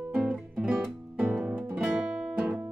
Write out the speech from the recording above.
(no speech)